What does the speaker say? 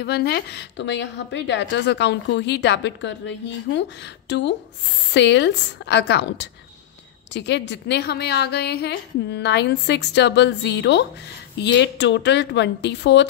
Given है, तो मैं यहाँ पे डेटर्स अकाउंट को ही डेबिट कर रही हूँ to sales account. ठीक है, जितने हमें आ गए हैं 9600, ये टोटल 24।